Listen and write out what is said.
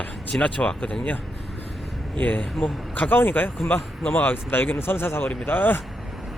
지나쳐 왔거든요. 예, 뭐 가까우니까요. 금방 넘어가겠습니다. 여기는 선사사거리입니다.